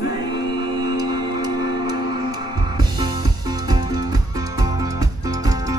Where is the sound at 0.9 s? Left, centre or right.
Centre.